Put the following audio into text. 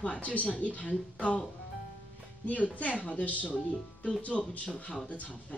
话就像一团糕，你有再好的手艺都做不出好的炒饭。